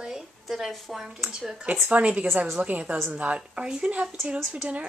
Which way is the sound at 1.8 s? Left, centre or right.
Right.